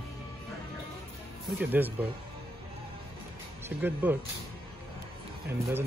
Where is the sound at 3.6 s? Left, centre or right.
Centre.